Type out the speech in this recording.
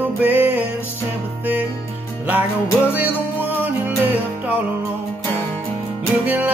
Bit of sympathy, like I wasn't the one you left all alone crying, looking.